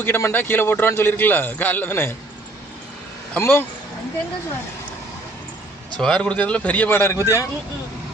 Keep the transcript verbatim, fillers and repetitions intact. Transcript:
தூக்கிட மாட்டா, கீழே போட்டுருவான்னு சொல்லியிருக்கல காலைல தானே. அம்மு, சோறு கொடுக்கறதுல பெரிய பாடா இருக்கு பாத்தியா?